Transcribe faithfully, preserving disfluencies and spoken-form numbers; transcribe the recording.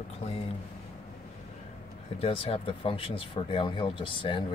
Clean. It does have the functions for downhill descend.